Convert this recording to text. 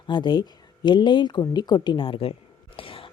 அதை எல்லையில் கொண்டு கொட்டினார்கள்.